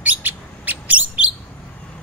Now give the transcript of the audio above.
(no speech)